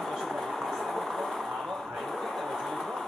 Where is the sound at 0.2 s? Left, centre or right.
Centre.